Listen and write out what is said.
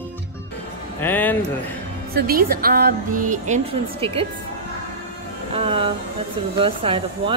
And so these are the entrance tickets. That's the reverse side of one.